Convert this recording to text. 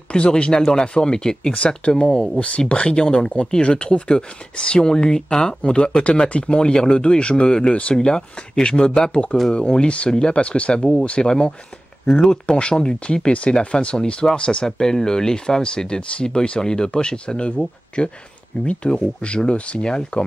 Plus original dans la forme et qui est exactement aussi brillant dans le contenu. Je trouve que si on lit un, on doit automatiquement lire le 2 et celui-là, et je me bats pour qu'on lise celui-là parce que ça vaut, c'est vraiment l'autre penchant du type et c'est la fin de son histoire. Ça s'appelle Les femmes, c'est des Six Boys en lit de poche et ça ne vaut que 8 euros. Je le signale quand même.